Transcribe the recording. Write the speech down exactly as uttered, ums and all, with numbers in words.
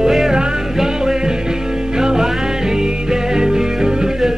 Where I'm going, no, I needed you to.